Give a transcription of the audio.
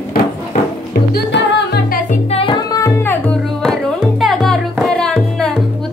බුදුදහමට සිත යොමන්න, ගුරුවරුන්ට ගරු කරන්න.